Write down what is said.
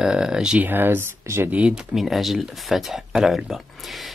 جهاز جديد من أجل فتح العلبة.